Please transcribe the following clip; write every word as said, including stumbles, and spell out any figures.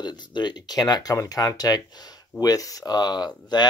It cannot come in contact with uh, that.